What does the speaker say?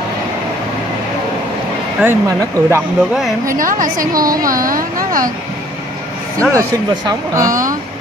Ê mà nó cử động được á em. Thì nó là san hô mà, nó là sinh vật sống hả? Ờ.